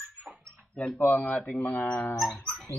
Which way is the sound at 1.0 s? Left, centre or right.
Left.